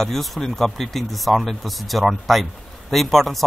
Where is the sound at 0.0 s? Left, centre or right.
Centre.